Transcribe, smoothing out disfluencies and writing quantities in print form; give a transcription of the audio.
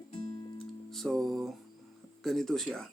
So, ganito siya.